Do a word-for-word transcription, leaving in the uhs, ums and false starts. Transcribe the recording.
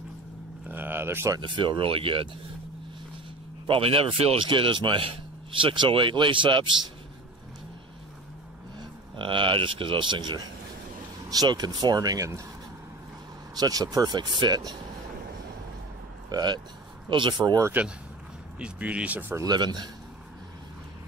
Uh, they're starting to feel really good. Probably never feel as good as my six oh eight lace-ups. Uh, just 'cause those things are so conforming and such the perfect fit. But those are for working. These beauties are for living.